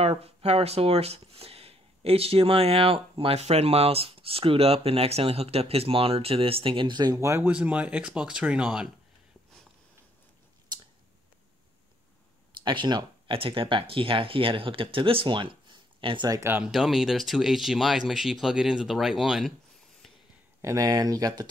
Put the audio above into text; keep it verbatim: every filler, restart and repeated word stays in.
Power, power source, H D M I out. My friend Miles screwed up and accidentally hooked up his monitor to this thing and saying, why wasn't my Xbox turning on? Actually, no, I take that back. He had he had it hooked up to this one. And it's like, um, dummy, there's two H D M Is. Make sure you plug it into the right one. And then you got the